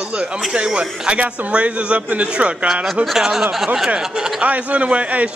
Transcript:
Look, I'm gonna tell you what. I got some razors up in the truck, all right? I hook y'all up. Okay. All right, so anyway, hey, it's